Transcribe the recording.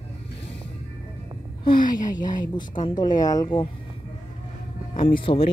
Ay, ay, ay, buscándole algo a mi sobrina.